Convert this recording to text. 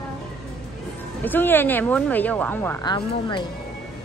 Đi xuống dưới đây nè, mua bánh mì cho quọn quả, à, mua mì.